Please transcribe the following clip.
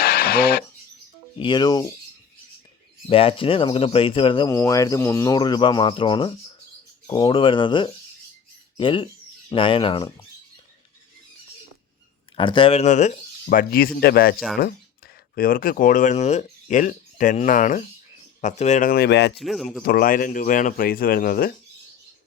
അപ്പോൾ ഈ ഒരു ബാച്ചിന് നമുക്കിന്ന് പ്രൈസ് വരുന്നത് 3300 രൂപ മാത്രമാണ്. കോഡ് വരുന്നത് L9 ആണ്. അടുത്ത വരുന്നത് ബഡ്ജീസിന്റെ ബാച്ചാണ്. അപ്പോൾ ഇവർക്ക് കോഡ് വരുന്നത് L10 ആണ്. 10 പേരടങ്ങുന്ന ഈ ബാച്ചിന് നമുക്ക് 900 രൂപയാണ് പ്രൈസ് വരുന്നത്.